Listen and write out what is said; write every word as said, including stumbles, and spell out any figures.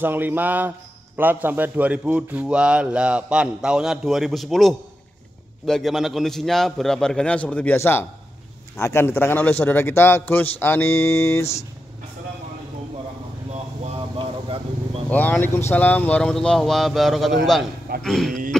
Lima, plat sampai dua ribu dua puluh delapan, tahunnya dua ribu sepuluh. Bagaimana kondisinya, berapa harganya, seperti biasa akan diterangkan oleh saudara kita Gus Anis. Assalamualaikum warahmatullahi wabarakatuh. Waalaikumsalam warahmatullahi wabarakatuh, Bang. Pagi ini.